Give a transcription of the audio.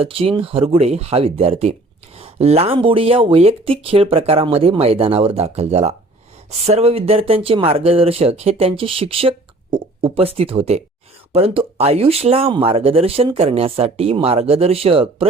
सचिन हरगुडे हा विद्यार्थी लांब उडी या वैयक्तिक खेळ प्रकारामध्ये मैदानावर दाखल झाला. सर्व विद्यार्थ्यांचे मार्गदर्शक हे त्यांचे शिक्षक उपस्थित होते, परंतु आयुषला मार्गदर्शन करण्यासाठी मार्गदर्शक.